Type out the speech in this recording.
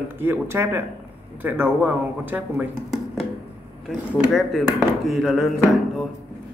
Ký hiệu chép đấy ạ, sẽ đấu vào con chép của mình. Cách phối ghép thì cực kỳ là đơn giản thôi.